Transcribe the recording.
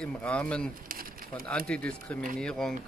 Im Rahmen von Antidiskriminierung.